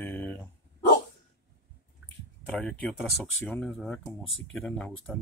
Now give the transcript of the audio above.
Trae aquí otras opciones, ¿verdad? Como si quieren ajustar.